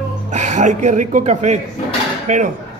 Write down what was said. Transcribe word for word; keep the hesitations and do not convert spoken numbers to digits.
Ay, qué rico café. Bueno.